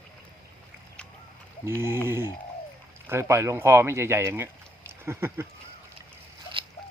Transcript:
นี่ เคยปล่อยลงคอไม่ใหญ่ๆอย่างเงี้ย